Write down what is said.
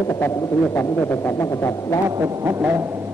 กศาสตร์วิทยาศาสตร์วิทยาศาสตร์มรรคศาสตร์ปรากฏชัดแล้ว